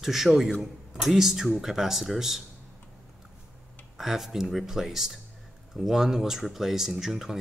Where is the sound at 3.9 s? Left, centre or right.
Centre.